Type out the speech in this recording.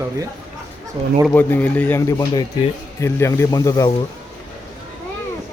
So ನೋಡ್ಬೋದು ನೀವು, ಇಲ್ಲಿ ಅಂಗಡಿ ಬಂದೈತಿ, ಇಲ್ಲಿ ಅಂಗಡಿ ಬಂದದಾವು.